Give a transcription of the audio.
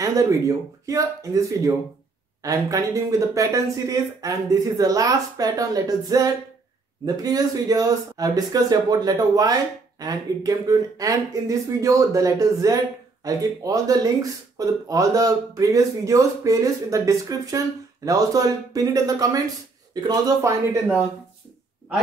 Another video. Here in this video, I am continuing with the pattern series, and this is the last pattern, letter Z. In the previous videos, I have discussed about letter Y, and it came to an end in this video, the letter Z. I'll keep all the links for all the previous videos playlist in the description, and also I'll pin it in the comments. You can also find it in the I